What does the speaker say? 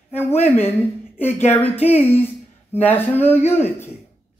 and women, it guarantees national unity.